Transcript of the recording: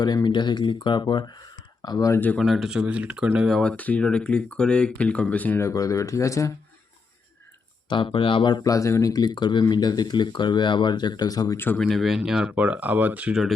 করে মিডিয়াতে ক্লিক করার পর আবার যে কোনো একটা ছবি সিলেক্ট করে নেবে, আবার থ্রি ডটে ক্লিক করে ফিল কম্প্রেশন এটা করে দেবে, ঠিক আছে। তারপরে আবার প্লাস এখানে ক্লিক করবে, মিডিয়াতে ক্লিক করবে, আবার যে একটা ছবি নেবে, নেওয়ার পর আবার থ্রি ডটে।